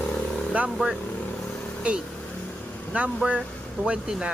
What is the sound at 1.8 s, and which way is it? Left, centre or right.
Speech, right.